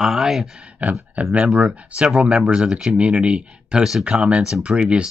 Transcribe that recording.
I have several members of the community posted comments in previous